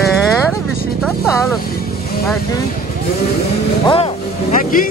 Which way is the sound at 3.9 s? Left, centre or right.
Centre.